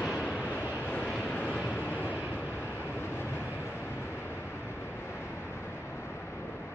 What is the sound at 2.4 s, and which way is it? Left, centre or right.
Vehicle, left.